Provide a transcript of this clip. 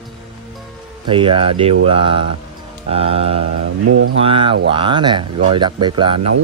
Thì đều là mua hoa quả nè, rồi đặc biệt là nấu.